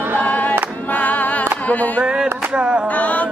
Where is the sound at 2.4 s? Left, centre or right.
Right.